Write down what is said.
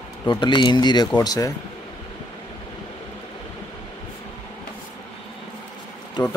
Totally Hindi records है। Total.